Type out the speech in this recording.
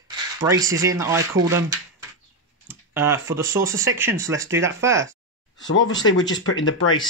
braces in, I call them, for the saucer section. So let's do that first. So obviously we're just putting the brace